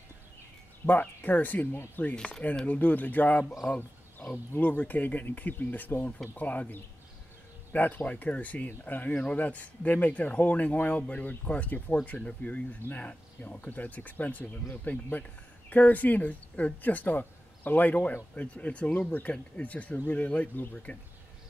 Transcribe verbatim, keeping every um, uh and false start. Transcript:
But kerosene won't freeze, and it'll do the job of, of lubricating it and keeping the stone from clogging. That's why kerosene, uh, you know, that's, they make that honing oil, but it would cost you a fortune if you're using that, you know, 'cause that's expensive and little things. But kerosene is, is just a, a light oil. It's, it's a lubricant. It's just a really light lubricant.